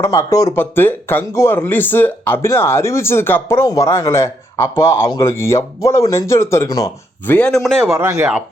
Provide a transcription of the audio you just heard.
படம் October 10 Kanguva release அப்படின்னு அறிவிச்சதுக்கு அப்புறம் வராங்களே, அப்போ அவங்களுக்கு எவ்வளவு நெஞ்செழுத்தம் இருக்கணும். வேணும்னே வராங்க.